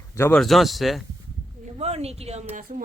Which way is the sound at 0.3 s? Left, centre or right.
Centre.